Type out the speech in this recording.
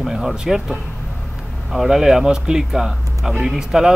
Mejor, ¿cierto? Ahora le damos clic a abrir instalador.